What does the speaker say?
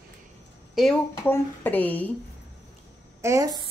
Eu comprei